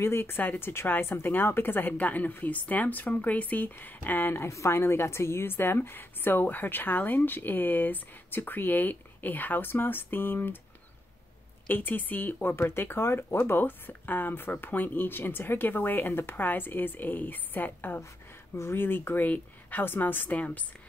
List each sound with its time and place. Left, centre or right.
0.0 s speech: left
4.5 s speech: left
11.6 s speech: left